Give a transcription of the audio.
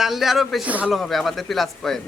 জানলে আরো বেশি ভালো হবে, আমাদের প্লাস পয়েন্ট।